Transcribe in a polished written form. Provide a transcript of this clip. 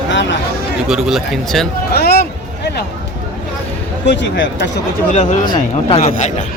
এই গরুগুলো কিনছেন। কইছি ভাই, 400 কইছি, হলে হলো নাই আমার টার্গেট।